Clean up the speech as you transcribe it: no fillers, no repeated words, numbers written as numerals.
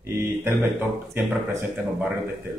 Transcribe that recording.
Y está el vector siempre presente en los barrios de este